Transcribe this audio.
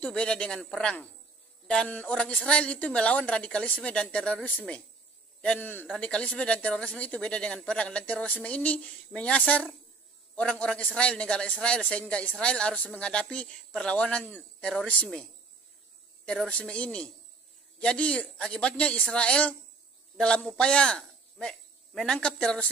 Itu beda dengan perang. Dan orang Israel itu melawan radikalisme dan terorisme. Dan radikalisme dan terorisme itu beda dengan perang. Dan terorisme ini menyasar orang-orang Israel, negara Israel, sehingga Israel harus menghadapi perlawanan terorisme. Terorisme ini. Jadi akibatnya Israel dalam upaya menangkap terorisme.